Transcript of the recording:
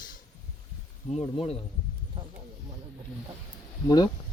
मोड मोड घाल. मोड.